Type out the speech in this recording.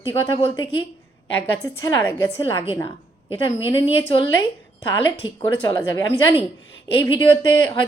সত্যি কথা বলতে কি, এক গাছের ছাল আর এক গাছে লাগে না। এটা মেনে নিয়ে চললেই তাহলে ঠিক করে চলা যাবে। আমি জানি এই ভিডিওতে হয়তো।